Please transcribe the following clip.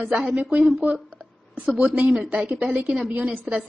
मज़ाहिब में कोई हमको सबूत नहीं मिलता है कि पहले के नबियों ने इस तरह से।